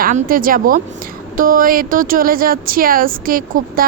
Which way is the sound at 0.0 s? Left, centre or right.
Right.